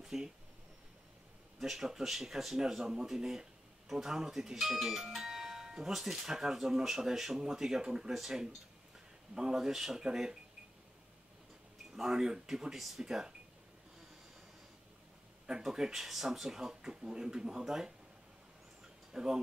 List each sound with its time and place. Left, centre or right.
0.1 s speech: centre
1.6 s speech: centre
11.9 s speech: centre
12.7 s speech: centre
15.4 s speech: centre
19.1 s speech: centre